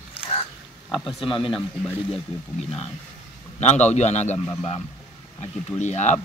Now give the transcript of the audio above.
Hapa sema mimi namkubaliga kuepugi Nanga. Nanga hujua anaga mbambamba. Akitulia hapa.